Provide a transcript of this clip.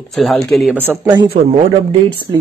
फिलहाल के लिए बस इतना ही। For more updates.